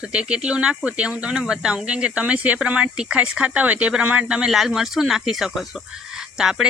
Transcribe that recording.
તો તે કેટલું નાખવું તે હું તમને બતાવું, કેમ કે તમે જે પ્રમાણે તીખાશ ખાતા હોય તે પ્રમાણે તમે લાલ મરચું નાખી શકો છો. તો આપણે